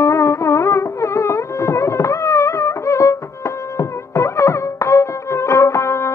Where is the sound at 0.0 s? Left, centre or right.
Left.